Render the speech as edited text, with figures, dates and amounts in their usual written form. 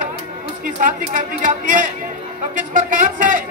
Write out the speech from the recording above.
उसकी शादी कर दी जाती है। तो किस प्रकार से?